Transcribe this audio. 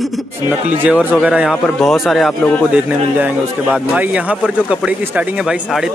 नकली जेवर्स वगैरह यहाँ पर बहुत सारे आप लोगों को देखने मिल जाएंगे। उसके बाद भाई यहाँ पर जो कपड़े की स्टार्टिंग है भाई साढ़े